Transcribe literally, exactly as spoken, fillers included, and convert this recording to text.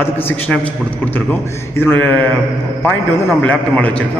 அதுக்கு six amps கொடுத்து கொடுத்துருக்கோம். இதனுடைய பாயிண்ட் வந்து நம்ம லேப்டாப் மேலே வச்சுருக்கோம்.